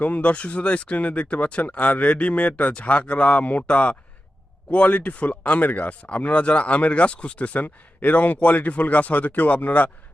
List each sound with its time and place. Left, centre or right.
0.0 s speech: left
7.6 s speech: left